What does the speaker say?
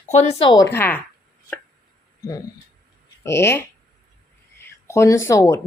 คนโสดค่ะ เอ๊ะ คนโสด